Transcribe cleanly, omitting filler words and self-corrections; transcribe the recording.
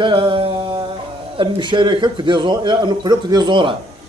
Ad nemcarak akk, ad neqqel akk d iẓuran.